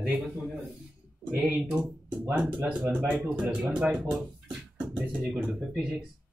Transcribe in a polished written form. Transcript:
A into 1 plus 1 by 2 plus 1 by 4, this is equal to 56।